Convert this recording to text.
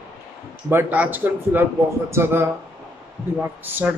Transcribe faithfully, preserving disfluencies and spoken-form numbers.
But आजकल फिलहाल बहुत ज़्यादा दिमाग सड़।